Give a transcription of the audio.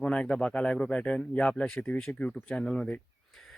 पुन्हा एकदा बकाल agro pattern या आपल्या शेतीविषयक यूट्यूब चॅनलमध्ये.